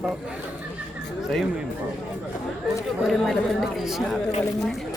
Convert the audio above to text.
ഓരോ മരത്തിന്റെ ശാഖകളിങ്ങനെ.